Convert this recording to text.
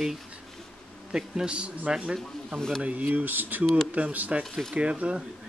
Thickness magnet. I'm gonna use two of them stacked together.